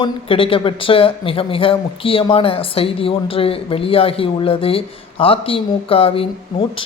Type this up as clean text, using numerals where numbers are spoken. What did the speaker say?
கிடைக்கப்பெற்ற மிக மிக முக்கியமான செய்தி ஒன்று வெளியாகி உள்ளது. அதிமுகவின்